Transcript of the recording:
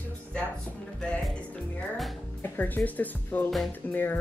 Two steps from the bed is the mirror. I purchased this full-length mirror.